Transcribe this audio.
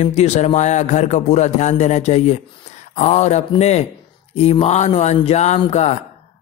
कीमती सरमाया घर का पूरा ध्यान देना चाहिए और अपने ईमान और अंजाम का।